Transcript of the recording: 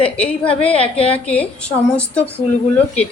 এইভাবে একে একে সমস্ত ফুলগুলো কেটে।